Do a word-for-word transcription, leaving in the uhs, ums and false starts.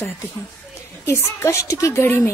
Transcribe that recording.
चाहती हूँ। इस कष्ट की घड़ी में।